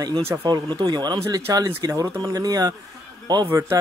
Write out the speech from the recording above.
Ingon siya foul kuno to. Wala man sila challenge, kinahurot naman ganiya. Overtime.